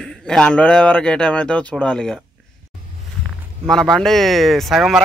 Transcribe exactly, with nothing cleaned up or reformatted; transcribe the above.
Unload అయ్యే వరకు ఏ time అయితే చూడాలి. ఇక మన బండి సగం వరకు.